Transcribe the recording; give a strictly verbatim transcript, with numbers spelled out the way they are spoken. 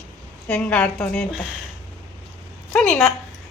ಹೆಂಗೆ ಆಡ್ತವನೆ ಅಂತ. ನೀನ.